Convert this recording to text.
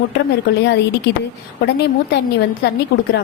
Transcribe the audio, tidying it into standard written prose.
முற்றம் இருக்கும் இல்லையா, அது இடிக்குது. உடனே மூத்த அண்ணி வந்து தண்ணி கொடுக்குறாங்க.